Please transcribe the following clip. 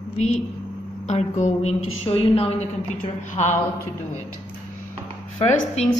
We are going to show you now in the computer how to do it. First things